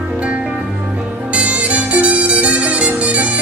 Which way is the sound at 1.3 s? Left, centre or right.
Right.